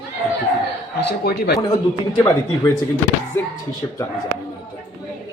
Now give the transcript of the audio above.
এইটুকু। পাশে কয়টি বাড়ি? মনে হয় দু তিনটে বাড়িতেই হয়েছে, কিন্তু এক্সাক্ট হিসেবটা আমি জানি না এটা।